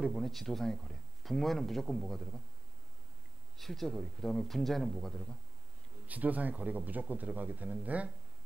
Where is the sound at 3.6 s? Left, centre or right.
Centre.